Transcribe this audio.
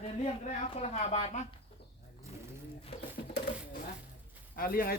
เดี๋ยวเลี้ยงก็ได้ เอาคนละ 5 บาทมา เอาเลี้ยงไอ้